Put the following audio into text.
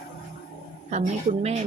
ทำให้คุณแม่